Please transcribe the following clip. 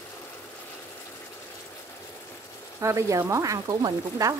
Thôi bây giờ món ăn của mình cũng đã.